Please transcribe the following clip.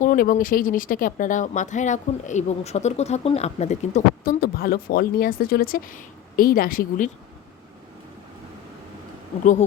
করুন এবং সেই জিনিসটাকে আপনারা মাথায় রাখুন এবং সতর্ক থাকুন। আপনাদের কিন্তু অত্যন্ত ভালো ফল নিয়ে আসতে চলেছে এই রাশিগুলির গ্রহ।